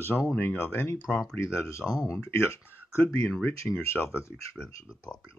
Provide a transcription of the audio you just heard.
Zoning of any property that is owned, yes, could be enriching yourself at the expense of the population.